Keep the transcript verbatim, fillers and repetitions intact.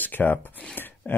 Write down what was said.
Cap.